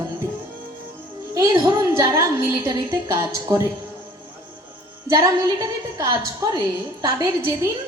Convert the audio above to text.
এই ধরুন যারা মিলিটারিতে কাজ করে, যারা মিলিটারিতে কাজ করে তাদের যেদিন